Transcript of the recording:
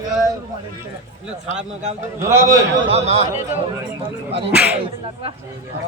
બરાબર.